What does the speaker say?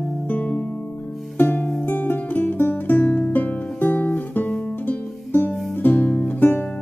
(no speech)